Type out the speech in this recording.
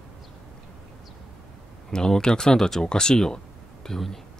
あのお客さんたちおかしいよっていうふうに。